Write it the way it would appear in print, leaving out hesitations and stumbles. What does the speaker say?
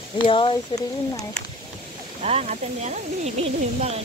Iyo, it's really nice. Ah, ngaten niya lang, mihi.